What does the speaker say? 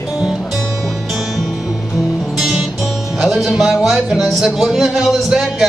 I looked at my wife and I said, what in the hell is that guy?